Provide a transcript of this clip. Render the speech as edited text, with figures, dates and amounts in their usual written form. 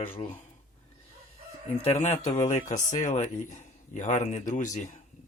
Кажу, інтернету велика сила і гарні друзі.